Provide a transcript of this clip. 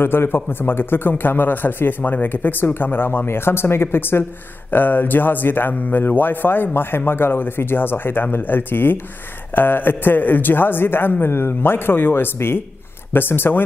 Lollipop مثل ما قلت لكم، كاميرا خلفية 8 ميجا بكسل وكاميرا امامية 5 ميجا بكسل. الجهاز يدعم الواي فاي، ما الحين ما قالوا إذا في جهاز راح يدعم LTE. الجهاز يدعم ال micro USB، بس مسوين.